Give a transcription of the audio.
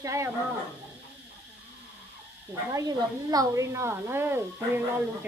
Sai mà. Nó như là lâu đi nó, nó lo lù.